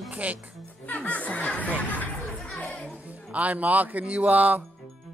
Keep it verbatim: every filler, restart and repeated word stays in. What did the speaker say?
Sidekick. Sidekick. I'm Mark and you are?